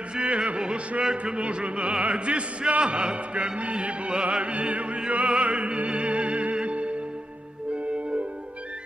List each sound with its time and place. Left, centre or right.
0.1 s music: right
1.1 s speech: right